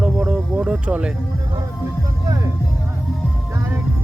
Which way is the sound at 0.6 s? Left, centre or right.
Centre.